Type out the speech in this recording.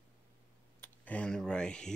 And right here.